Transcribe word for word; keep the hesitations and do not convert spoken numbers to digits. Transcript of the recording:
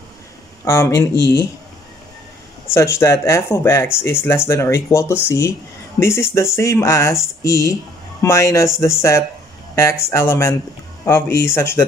um, in E such that f of x is less than or equal to c. This is the same as E minus the set x element of E such that